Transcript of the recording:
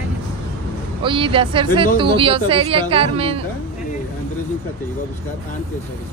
Oye, de hacerse tu bioserie, Carmen. Nunca, Andrés nunca te llegó a buscar antes o después.